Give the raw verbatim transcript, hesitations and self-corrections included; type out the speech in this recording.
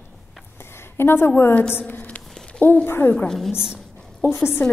In other words, all programs, all facilities.